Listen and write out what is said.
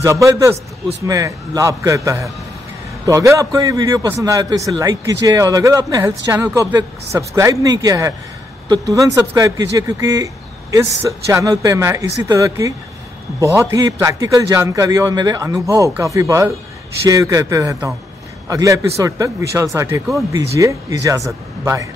ज़बरदस्त उसमें लाभ करता है। तो अगर आपको ये वीडियो पसंद आया तो इसे लाइक कीजिए, और अगर आपने हेल्थ चैनल को अब तक सब्सक्राइब नहीं किया है तो तुरंत सब्सक्राइब कीजिए, क्योंकि इस चैनल पे मैं इसी तरह की बहुत ही प्रैक्टिकल जानकारी और मेरे अनुभव काफ़ी बार शेयर करते रहता हूँ। अगले एपिसोड तक विशाल साठे को दीजिए इजाज़त। बाय।